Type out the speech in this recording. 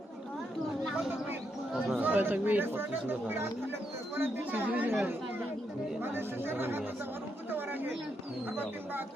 Takbir.